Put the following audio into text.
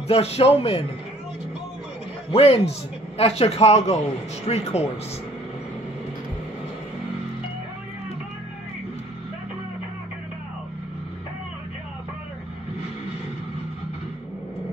The Showman wins at Chicago Street Course.